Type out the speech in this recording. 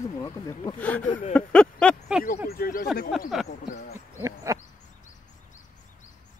못할 건데. 이거 꿀 저 자식아. 내 꼴찌도 그래.